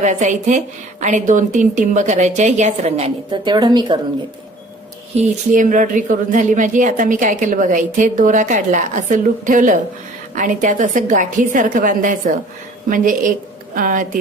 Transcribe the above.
करायचा इथे आणि 2-3 टिंब करायचे याच रंगाने, तर तेवढं मी करून घेते. ही इथली एम्ब्रॉयडरी करून झाली माझी. आता मी काय केलं बघा, इथे दोरा काढला, असं लूप ठेवलं आणि त्यात असं गाठीसारखं बांधायचं, म्हणजे एक.